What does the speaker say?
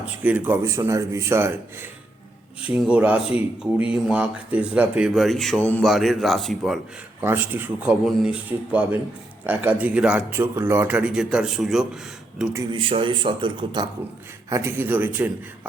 আজকের গবেষণার বিষয় সিংহ রাশি 20 মাঘ 3রা ফেব্রুয়ারি সোমবারের রাশিফল। পাঁচটি সুখবর নিশ্চিত পাবেন। একাধিক রাজযোগ, লটারি জেতার সুযোগ, দুটি বিষয়ে সতর্ক থাকুন। হ্যাঁ, ঠিকই ধরেছেন।